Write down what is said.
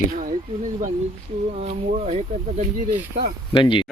हा, हे चुन्याची बांधणी. तू हे करता गंजी रेसता. गंजी.